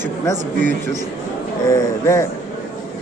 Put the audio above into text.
Küçültmez, büyütür. Ve